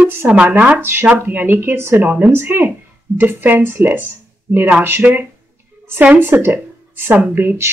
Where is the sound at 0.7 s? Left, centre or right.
Right.